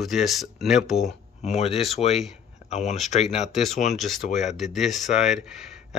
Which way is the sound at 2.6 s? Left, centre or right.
Left.